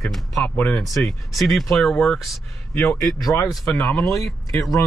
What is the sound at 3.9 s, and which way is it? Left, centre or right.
Speech, left.